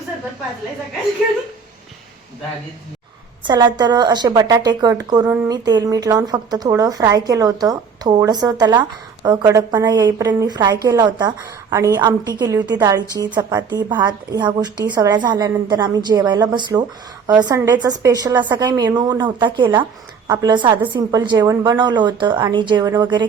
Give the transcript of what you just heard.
सरबत पाजलाय सकाळी. चला तर असे बटाटे कट करून मी तेल मीठ लावून फक्त थोडं फ्राय केलं होतं. थोडंसं त्याला कडकपणा येईपर्यंत मी फ्राय केला होता आणि आमटी केली होती डाळीची, चपाती, भात ह्या गोष्टी सगळ्या झाल्यानंतर आम्ही जेवायला बसलो. संडेचा स्पेशल असा काही मेनू नव्हता केला, आपलं साधं सिंपल जेवण बनवलं होतं आणि जेवण वगैरे.